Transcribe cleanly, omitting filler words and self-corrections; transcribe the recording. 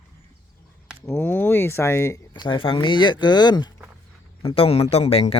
โอ้ยใส่ฝั่งนี้เยอะเกิน มันต้องแบ่งกัน